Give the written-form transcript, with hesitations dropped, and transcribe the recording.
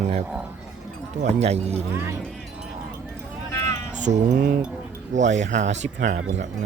ครับ ตัวใหญ่นี่ สูง155พุ่นละ